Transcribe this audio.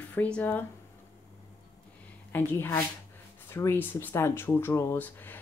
Freezer, and you have three substantial drawers.